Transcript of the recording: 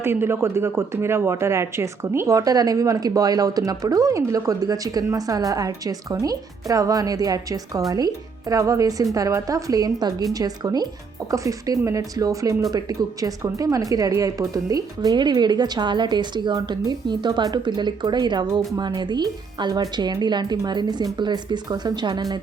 ఇందులో కొద్దిగా కొత్తిమీర, వాటర్ యాడ్ చేసుకుని, వాటర్ అనేవి మనకి బాయిల్ అవుతున్నప్పుడు ఇందులో కొద్దిగా చికెన్ మసాలా యాడ్ చేసుకొని రవ్వ అనేది యాడ్ చేసుకోవాలి. రవ్వ వేసిన తర్వాత ఫ్లేమ్ తగ్గించేసుకొని ఒక 15 మినిట్స్ లో ఫ్లేమ్లో పెట్టి కుక్ చేసుకుంటే మనకి రెడీ అయిపోతుంది. వేడి వేడిగా చాలా టేస్టీగా ఉంటుంది. మీతో పాటు పిల్లలకి కూడా ఈ రవ్వ ఉప్మా అనేది అలవాటు చేయండి. ఇలాంటి మరిన్ని సింపుల్ రెసిపీస్ కోసం ఛానల్.